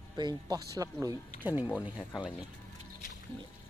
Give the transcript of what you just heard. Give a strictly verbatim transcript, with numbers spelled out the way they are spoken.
ពេងប៉ោះស្លឹកដូចចឹងនេះបងនេះខាងនេះ។